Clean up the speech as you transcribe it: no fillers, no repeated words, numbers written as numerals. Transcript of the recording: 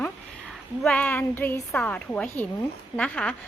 แวนรีสอร์ทหัวหินนะคะ